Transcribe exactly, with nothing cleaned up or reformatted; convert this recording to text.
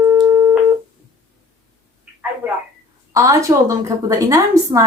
Alo. Ağaç oldum kapıda. İner misin?